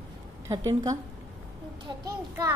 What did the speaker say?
13 का? 13 का।